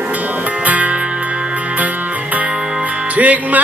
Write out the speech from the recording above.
Take my